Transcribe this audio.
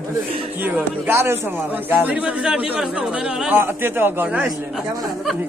के गर्नु, गाह्रो छ मलाई, गाह्रो। श्रीमतीसँग डिभोर्स त हुँदैन होला नि? त्यो त गर्नु मिलेन।